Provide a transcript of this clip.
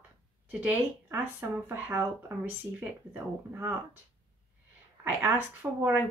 Today, ask someone for help and receive it with an open heart. I ask for what I